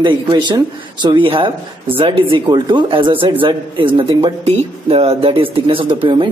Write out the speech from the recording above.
The equation, so we have Z is equal to, as I said, Z is nothing but T, that is thickness of the pavement.